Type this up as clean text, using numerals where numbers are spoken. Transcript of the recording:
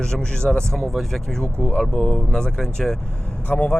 Że musisz zaraz hamować w jakimś łuku albo na zakręcie. Hamowanie.